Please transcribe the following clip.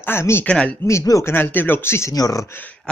A mi canal, mi nuevo canal de vlog, sí señor.